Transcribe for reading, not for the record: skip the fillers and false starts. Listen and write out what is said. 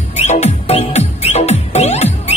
(no speech)